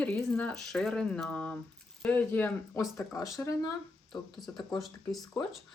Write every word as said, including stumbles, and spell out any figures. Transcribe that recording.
Різна ширина. Є ось така ширина, тобто це також такий скотч.